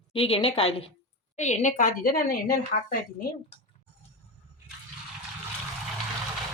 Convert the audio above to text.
ಈಗ ಎಣ್ಣೆ ಕಾಯಲಿ. ಎಣ್ಣೆ ಕಾದಿದೆ, ನಾನು ಎಣ್ಣೆಲಿ ಹಾಕ್ತಾ ಇದ್ದೀನಿ.